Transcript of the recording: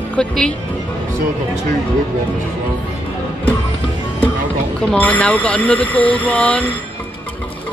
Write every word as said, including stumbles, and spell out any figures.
Quickly. Still got two wood ones as well. Now got Come on, now we've got another gold one.